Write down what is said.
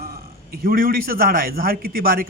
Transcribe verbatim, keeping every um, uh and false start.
हिवडी हिवडीचं झाड आहे, झाड किती बारीक.